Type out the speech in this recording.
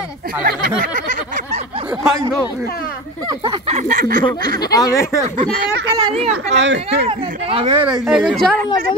Ay, no. No. A ver. Ya que le digo que A ver, ahí. ¿Escucharon lo que